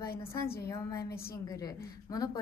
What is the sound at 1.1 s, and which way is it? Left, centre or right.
Speech, left.